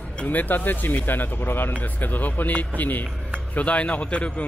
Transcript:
埋め立て地みたいなところがあるんですけど、そこに一気に巨大なホテル群。